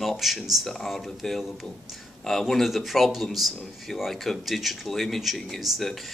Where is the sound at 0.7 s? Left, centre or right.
Centre.